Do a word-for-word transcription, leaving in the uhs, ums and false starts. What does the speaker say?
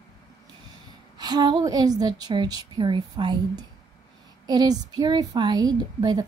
How is the church purified? It is purified by the